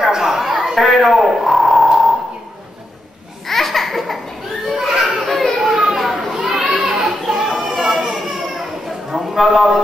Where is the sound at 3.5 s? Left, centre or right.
Centre.